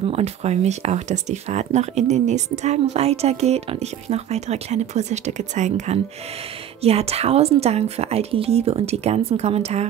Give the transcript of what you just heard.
Und freue mich auch, dass die Fahrt noch in den nächsten Tagen weitergeht und ich euch noch weitere kleine Puzzlestücke zeigen kann. Ja, tausend Dank für all die Liebe und die ganzen Kommentare.